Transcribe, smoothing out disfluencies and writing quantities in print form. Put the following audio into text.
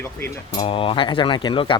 วัคซีนด้วย อ๋อให้ช่างนายเข็นรถกลับ